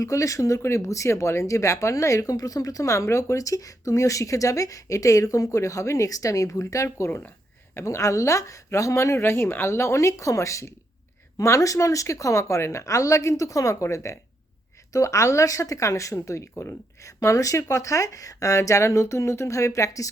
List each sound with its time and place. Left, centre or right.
0.0 s speech: left
7.9 s speech: left